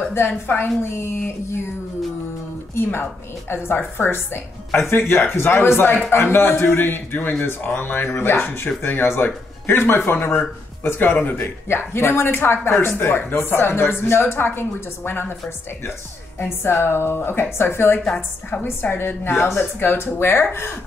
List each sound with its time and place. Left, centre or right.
0.3 s a woman's voice: left
0.9 s a man's voice: left
2.7 s a man's voice: left
11.1 s a woman's voice: left
11.7 s a man's voice: left
16.3 s a man's voice: left